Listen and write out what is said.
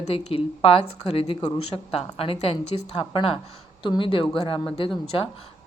देखील 5 खरेदी करू शकता आणि त्यांची स्थापना तुम्ही देवघरामध्ये तुमच्या.